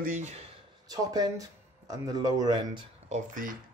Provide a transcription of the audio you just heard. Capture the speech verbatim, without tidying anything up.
The top end and the lower end of the